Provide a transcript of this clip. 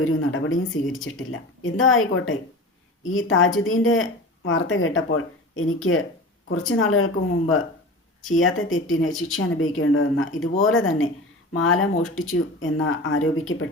ഒരു നടപടിയും സ്വീകരിച്ചിട്ടില്ല. എന്തോ ആയിക്കോട്ടെ, ഈ താജുദ്ദീന്റെ വാർത്ത കേട്ടപ്പോൾ എനിക്ക് കുറച്ച് നാളുകൾക്ക് മുമ്പ് ചെയ്യാത്ത തെറ്റിന് ശിക്ഷ അനുഭവിക്കേണ്ടതെന്ന ഇതുപോലെ തന്നെ മാല മോഷ്ടിച്ചു എന്ന് ആരോപിക്കപ്പെട്ട.